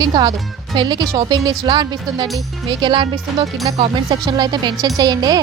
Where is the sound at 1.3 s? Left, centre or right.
Right.